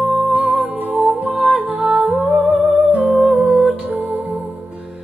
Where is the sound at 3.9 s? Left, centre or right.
Right.